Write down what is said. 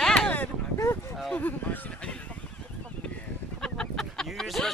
New Year's.